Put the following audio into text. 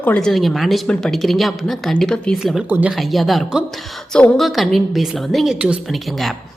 காலேஜில் நீங்கள் மேனேஜ்மெண்ட் படிக்கிறீங்க அப்படின்னா கண்டிப்பாக ஃபீஸ் லெவல் கொஞ்சம் ஹையாக தான் இருக்கும். ஸோ உங்கள் கன்வீனியன்ட் பேஸில் வந்து நீங்கள் சூஸ் பண்ணிக்கோங்க.